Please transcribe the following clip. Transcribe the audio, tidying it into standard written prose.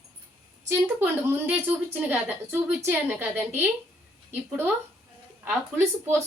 చింతపండు ముందే చూపించాను కదండి. ఇప్పుడు ఆ పులుసు.